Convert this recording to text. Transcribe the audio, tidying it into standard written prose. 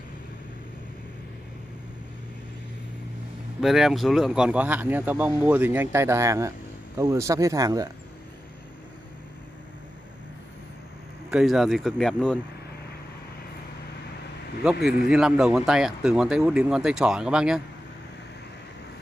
Bên em số lượng còn có hạn nhé, các bác mua thì nhanh tay đặt hàng ạ. Không sắp hết hàng rồi ạ. Cây giờ thì cực đẹp luôn. Gốc thì như 5 đầu ngón tay ạ, từ ngón tay út đến ngón tay trỏ các bác nhé.